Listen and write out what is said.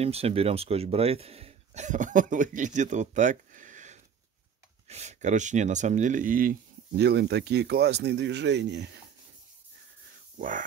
Берем Scotch Brite. Он выглядит вот так. Короче, не, на самом деле, и делаем такие классные движения. Вау.